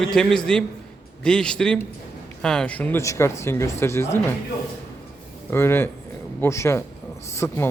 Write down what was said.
Bir temizleyeyim, değiştireyim. Ha, şunu da çıkartırken göstereceğiz, değil mi? Öyle boşa sıkma.